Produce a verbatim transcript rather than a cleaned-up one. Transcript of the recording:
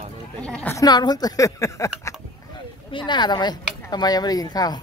นอนเพิ่งตื่น นี่หน้าทำไมทำไมยังไม่ได้กินข้าว